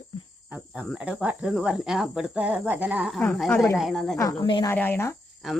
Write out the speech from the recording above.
അമ്മയുടെ പാട്ടെന്ന് പറഞ്ഞാൽ ഇവിടുത്തെ ഭജന അമ്മ നാരായണ. അമ്മേ നാരായണ.